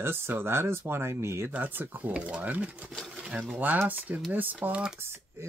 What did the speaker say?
So that is one I need. That's a cool one. And last in this box